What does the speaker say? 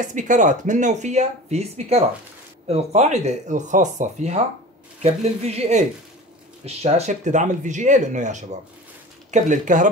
سبيكرات منها وفيها في سبيكرات. القاعدة الخاصة فيها كابل ال VGA، الشاشة بتدعم ال VGA لأنه يا شباب. كابل الكهرباء.